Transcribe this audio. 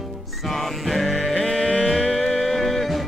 Someday.